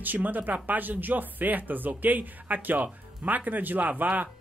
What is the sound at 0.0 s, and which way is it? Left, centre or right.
Speech, right.